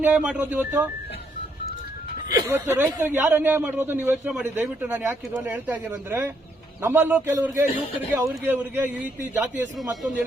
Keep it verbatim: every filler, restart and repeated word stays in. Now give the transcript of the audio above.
ಅನ್ಯಾಯ ಮಾಡಿರೋದು ಇವತ್ತು? ಇವತ್ತು ರೈತರಿಗೆ ಯಾರು ಅನ್ಯಾಯ ಮಾಡಿರೋದು ನೀವು ಯೋಚನೆ ಮಾಡಿ ದಯವಿಟ್ಟು. ನಾನು ಯಾಕೆ ಇದೆಲ್ಲ ಹೇಳ್ತಾ ಇದ್ದೀನಿ ಅಂದ್ರೆ, ನಮ್ಮಲ್ಲೂ ಕೆಲವರಿಗೆ, ಯುವಕರಿಗೆ, ಅವ್ರಿಗೆ, ಅವರಿಗೆ ಈ ರೀತಿ ಜಾತಿ ಹೆಸರು ಮತ್ತೊಂದು ಹೇಳಿ.